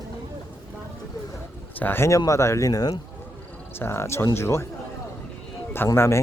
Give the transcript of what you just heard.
자, 해년마다 열리는 자, 전주 박람회.